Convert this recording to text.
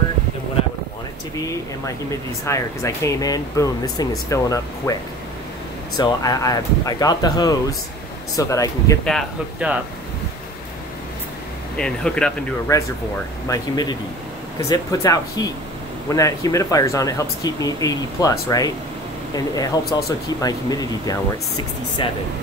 Than what I would want it to be, and my humidity's higher because I came in, boom, this thing is filling up quick. So I got the hose so that I can get that hooked up and hook it up into a reservoir, my humidity, because it puts out heat. When that humidifier's on, it helps keep me 80 plus, right? And it helps also keep my humidity down where it's 67.